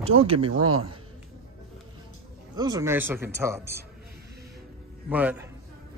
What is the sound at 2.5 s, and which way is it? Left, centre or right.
Speech, centre.